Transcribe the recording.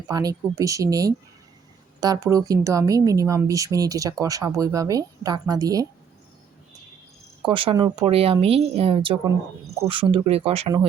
পানি খুব বেশি নেই, তারপরেও কিন্তু আমি মিনিমাম 20 মিনিট এটা কষাবো এইভাবে ঢাকনা দিয়ে। কষানোর পরে আমি যখন খুব সুন্দর করে কষানো হয়ে